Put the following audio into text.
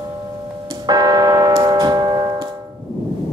(no speech)